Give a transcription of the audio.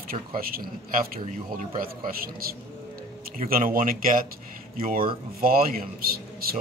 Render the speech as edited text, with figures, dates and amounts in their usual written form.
After you hold your breath questions. You're going to want to get your volumes. So